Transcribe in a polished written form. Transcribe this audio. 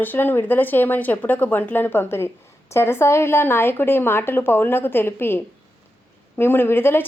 మనుషులను విడుదల చేయమని చెప్పుటకు బంటులను పంపిరి. చెరసాల నాయకుడీ మాటలు పౌలునకు తెలిపి, మిమ్మును విడుదల.